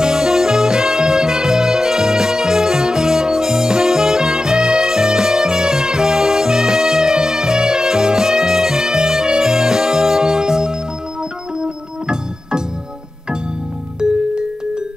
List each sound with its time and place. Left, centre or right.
0.0 s music: centre
11.6 s organ: centre
14.0 s music: centre